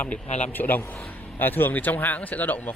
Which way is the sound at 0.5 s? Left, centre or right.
Left.